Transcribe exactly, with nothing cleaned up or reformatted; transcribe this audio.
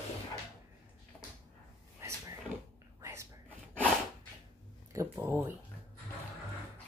Whisper, whisper. Good boy.